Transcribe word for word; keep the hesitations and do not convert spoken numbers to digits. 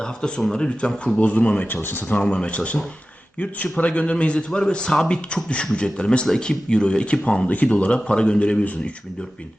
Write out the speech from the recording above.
Hafta sonları lütfen kur bozdurmamaya çalışın, satın almamaya çalışın. Yurt dışı para gönderme hizmeti var ve sabit çok düşük ücretler. Mesela iki euroya, iki pound'a, iki dolara para gönderebiliyorsunuz. üç bin, dört bin.